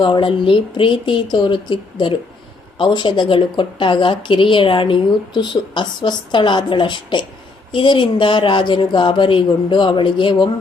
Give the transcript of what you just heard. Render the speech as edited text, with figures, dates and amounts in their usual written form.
ಅವಳಲ್ಲಿ ಪ್ರೀತಿ ತೋರುತ್ತಿದ್ದರು. ಔಷಧಗಳು ಕೊಟ್ಟಾಗ ಕಿರಿಯ ರಾಣಿಯು ತುಸು ಅಸ್ವಸ್ಥಳಾದಳಷ್ಟೆ. ಇದರಿಂದ ರಾಜನು ಗಾಬರಿಗೊಂಡು ಅವಳಿಗೆ.